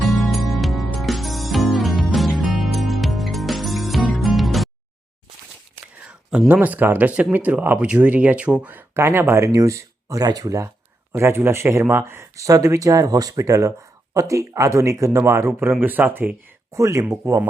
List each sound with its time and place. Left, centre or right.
0.0 s music: centre
6.5 s speech: right
9.0 s speech: right
9.5 s speech: right
11.1 s speech: right
12.4 s speech: right
15.8 s speech: right
16.7 s speech: right